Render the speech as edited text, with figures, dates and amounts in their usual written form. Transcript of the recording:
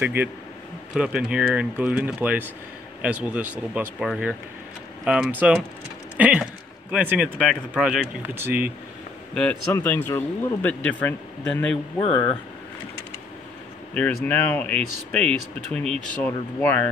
To get put up in here and glued into place, as will this little bus bar here. So, glancing at the back of the project, you could see that some things are a little bit different than they were. There is now a space between each soldered wire.